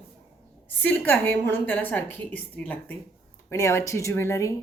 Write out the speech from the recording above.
Silk आहे म्हणून त्याला सारखी इस्त्री लागते. पण यावरची ज्वेलरी.